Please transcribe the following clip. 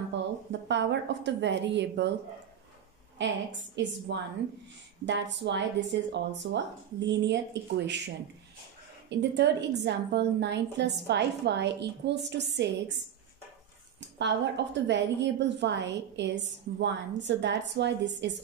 The power of the variable x is 1. That's why this is also a linear equation. In the third example, 9 plus 5y equals to 6. Power of the variable y is 1, so that's why this is